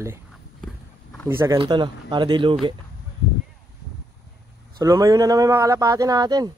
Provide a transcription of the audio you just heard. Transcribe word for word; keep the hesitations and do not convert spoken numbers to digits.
Hindi sa ganito, no? Para di lugi. So lumayo na naman yung mga kalapati natin.